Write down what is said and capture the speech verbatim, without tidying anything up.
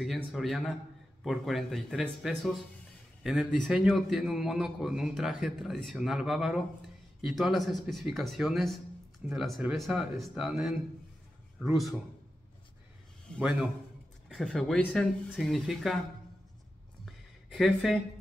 En Soriana por cuarenta y tres pesos. En el diseño tiene un mono con un traje tradicional bávaro y todas las especificaciones de la cerveza están en ruso. Bueno, Hefeweizen significa jefe.